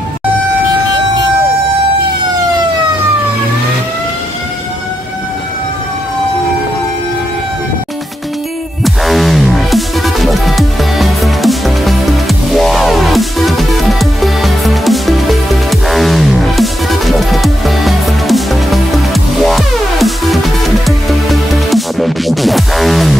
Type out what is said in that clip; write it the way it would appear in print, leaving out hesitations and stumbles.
(no speech)